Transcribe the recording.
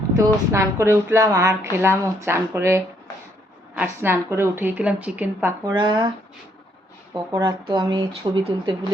তো স্নান করে উঠলাম আর খেলাম, চান করে আর স্নান করে উঠেই খেলাম চিকেন পাকোড়া। পকোড়ার তো আমি ছবি তুলতে ভুলে।